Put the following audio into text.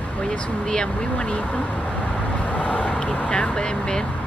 Hoy es un día muy bonito. Aquí está, pueden ver.